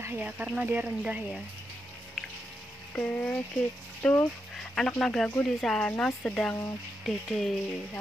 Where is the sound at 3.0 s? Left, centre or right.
Centre.